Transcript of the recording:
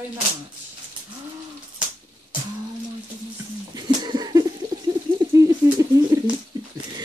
Much. Oh my goodness me.